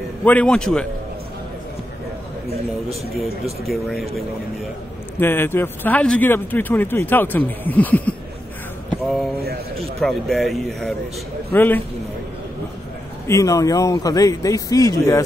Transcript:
Where they want you at? You know, this is a good range they wanted me at. Yeah, so how did you get up to 323? Talk to me. Just probably bad eating habits. Really? You know. Eating on your own, because they feed you there.